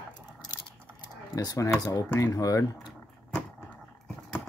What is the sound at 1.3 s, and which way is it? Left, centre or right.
Speech, left.